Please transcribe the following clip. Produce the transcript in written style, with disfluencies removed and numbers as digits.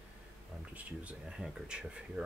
I'm just using a handkerchief here.